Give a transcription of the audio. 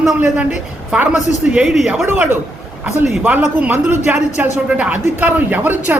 లేదండి. Pharmacist aid ఎవడు వాడు? అసలు వాళ్లకు మందులు జారీ చేయాల్సినటువంటి అధికారం ఎవరిచ్చారు?